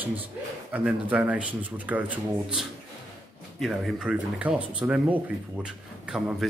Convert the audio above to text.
And then the donations would go towards, you know, improving the castle. So then more people would come and visit.